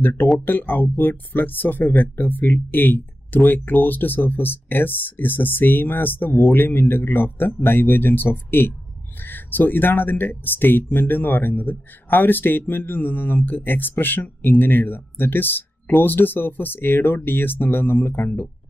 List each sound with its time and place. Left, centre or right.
0.0 s speech: left